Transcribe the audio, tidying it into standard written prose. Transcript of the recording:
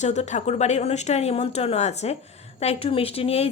যেহেতু ঠাকুরবাড়ির অনুষ্ঠানে নিমন্ত্রণ আছে, তাই একটু মিষ্টি নিয়েই।